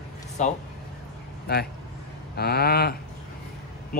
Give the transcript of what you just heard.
6. Đây. Đó.